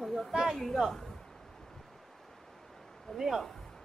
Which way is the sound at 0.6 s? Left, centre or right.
Centre.